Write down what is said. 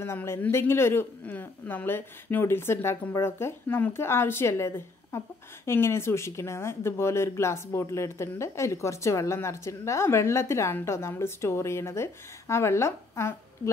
നമ്മൾ എന്തെങ്കിലും ഒരു നമ്മൾ നൂഡിൽസ് ഉണ്ടാക്കുമ്പോഴൊക്കെ നമുക്ക് ആവശ്യമല്ലേ ഇത്. അപ്പോൾ എങ്ങനെ സൂക്ഷിക്കണമെന്ന് ഇതുപോലെ ഒരു ഗ്ലാസ് ബോട്ടിൽ എടുത്തിട്ടുണ്ട്. അതിൽ കുറച്ച് വെള്ളം നിറച്ചിട്ടുണ്ട്. ആ വെള്ളത്തിലാണ് കേട്ടോ നമ്മൾ സ്റ്റോർ ചെയ്യണത്. ആ വെള്ളം ആ